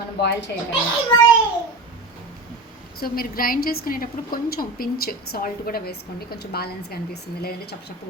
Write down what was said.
మనం బాయిల్ చేయగలం. సో మీరు గ్రైండ్ చేసుకునేటప్పుడు కొంచెం పించ్ సాల్ట్ కూడా వేసుకోండి, కొంచెం బ్యాలెన్స్గా అనిపిస్తుంది, లేదంటే చప్పచప్పగా.